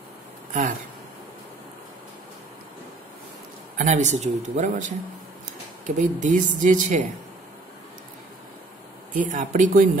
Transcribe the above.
R, આના વિશે જોયું હતું, બરાબર છે? કે ભાઈ, ધીસ જે છે એ આપણી કોઈ